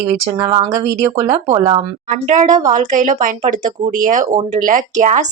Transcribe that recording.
வச்சுங்க. வாங்க வீடியோக்குள்ள போலாம். அன்றாட வாழ்க்கையில பயன்படுத்தக்கூடிய ஒன்றுல கேஸ்.